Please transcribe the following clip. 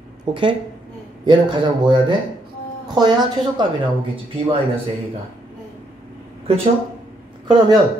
오케이? 네. 얘는 가장 뭐 해야 돼? 커야. 커야 최소값이 나오겠지. B-A가. 네. 그렇죠? 그러면.